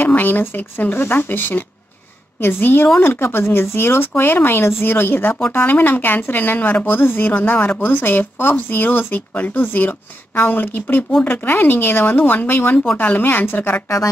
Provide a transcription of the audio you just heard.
Minus எக்ஸ்ன்றது தான் question. இங்கே ஜீரோன்னு இருக்க, அப்போ இங்கே zero square minus zero எதை போட்டாலுமே நமக்கு ஆன்சர் என்னன்னு வரப்போகுது? ஜீரோ தான் வரப்போகுது. So f of zero is equal to zero. நான் உங்களுக்கு இப்படி போட்டிருக்கிறேன். நீங்கள் இதை வந்து one by one போட்டாலுமே ஆன்சர் கரெக்டாக தான்.